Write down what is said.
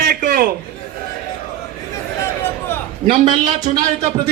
ಬೇಕು. ನಮ್ಮೆಲ್ಲ ಚುನಾಯಿತ.